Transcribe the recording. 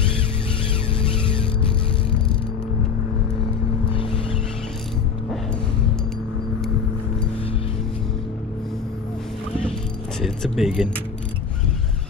It's a big one.